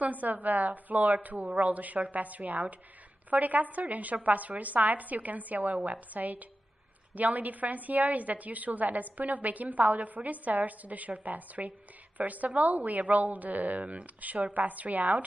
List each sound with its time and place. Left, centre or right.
0.0 s a woman's voice: right